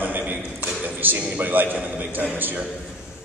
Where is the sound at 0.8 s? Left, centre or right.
Right.